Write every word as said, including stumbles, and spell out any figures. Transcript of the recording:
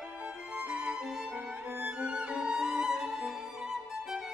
(no speech)